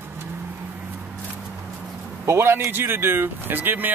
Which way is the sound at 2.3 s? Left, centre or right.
Right.